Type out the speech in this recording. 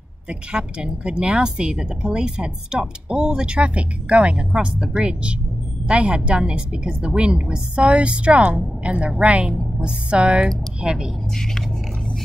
The captain could now see that the police had stopped all the traffic going across the bridge. They had done this because the wind was so strong and the rain was so heavy.